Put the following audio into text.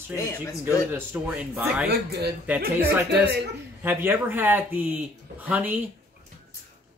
Damn, you can go to the store and buy good. That tastes like this. Have you ever had the honey?